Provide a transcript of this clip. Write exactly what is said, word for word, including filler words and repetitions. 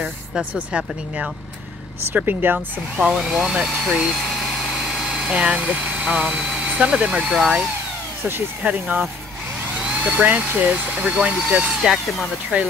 That's what's happening now. Stripping down some fallen walnut trees, and um, some of them are dry, so she's cutting off the branches, and we're going to just stack them on the trailer.